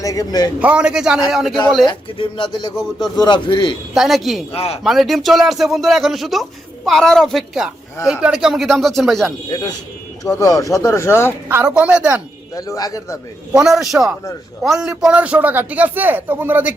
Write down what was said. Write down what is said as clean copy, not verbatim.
কেমনে? হ্যাঁ, অনেকে জানে, অনেকে বলে। আজকে ডিম না দিলে কবুতর জোড়া ফ্রি। তাই নাকি? হ্যাঁ। মানে ডিম চলে আসছে বন্ধুরা, এখন শুধু পাড়ার অপেক্ষা। হ্যাঁ। এই পেয়ারা কেমন কি দাম চাচ্ছেন ভাইজান? এটা কত? 1700। আরো কমে দেন। তাহলে আগের দামে। 1500। 1500। অনলি 1500 টাকা, ঠিক আছে। তো বন্ধুরা।